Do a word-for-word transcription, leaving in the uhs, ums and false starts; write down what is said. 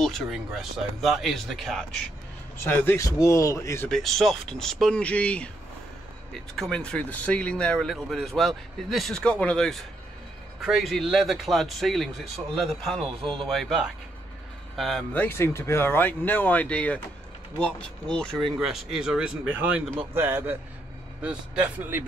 Water ingress though, that is the catch. So this wall is a bit soft and spongy. It's coming through the ceiling there a little bit as well. This has got one of those crazy leather clad ceilings. It's sort of leather panels all the way back. Um, they seem to be all right. No idea what water ingress is or isn't behind them up there, but there's definitely